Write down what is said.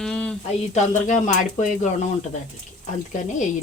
అవి తొందరగా మాడిపోయే గుణం ఉంటుంది వాటికి, అందుకని వేయను.